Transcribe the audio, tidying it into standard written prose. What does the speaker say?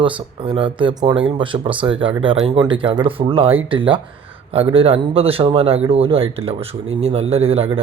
ദിവസം അതിനകത്ത് എപ്പോൾ വേണമെങ്കിലും പശു പ്രസവിക്കാം. അകിട് ഇറങ്ങിക്കൊണ്ടിരിക്കുക. അകിട് ഫുള്ളായിട്ടില്ല. അകിട് ഒരു 50% അകിട് പോലും ആയിട്ടില്ല പശുവിന്. ഇനി നല്ല രീതിയിൽ അകിട്.